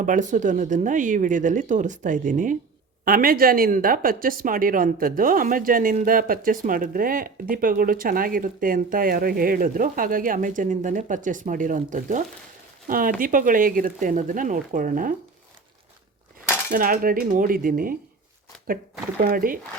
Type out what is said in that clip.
ಬಳಸೋದು ಅನ್ನೋದನ್ನು ಈ ವಿಡಿಯೋದಲ್ಲಿ ತೋರಿಸ್ತಾ ಇದ್ದೀನಿ. ಅಮೆಜಾನಿಂದ ಪರ್ಚೇಸ್ ಮಾಡಿರೋ ಅಂಥದ್ದು. ಅಮೆಜಾನಿಂದ ಪರ್ಚೇಸ್ ಮಾಡಿದ್ರೆ ದೀಪಗಳು ಚೆನ್ನಾಗಿರುತ್ತೆ ಅಂತ ಯಾರೋ ಹೇಳಿದ್ರು. ಹಾಗಾಗಿ ಅಮೆಜಾನಿಂದನೇ ಪರ್ಚೇಸ್ ಮಾಡಿರೋವಂಥದ್ದು. ದೀಪಗಳು ಹೇಗಿರುತ್ತೆ ಅನ್ನೋದನ್ನು ನೋಡ್ಕೊಳ್ಳೋಣ. ನಾನು ಆಲ್ರೆಡಿ ನೋಡಿದ್ದೀನಿ, ಕಟ್ ಮಾಡಿ.